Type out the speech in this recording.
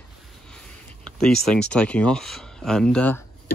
These things taking off, and